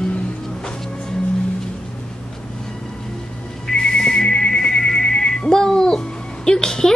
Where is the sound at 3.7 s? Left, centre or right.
Left.